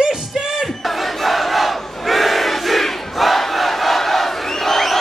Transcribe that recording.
Bijî.